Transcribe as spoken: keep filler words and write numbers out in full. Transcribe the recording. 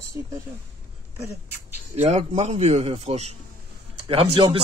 Bitte, bitte. Ja, machen wir, Herr Frosch. Wir haben Sie auch ein bisschen.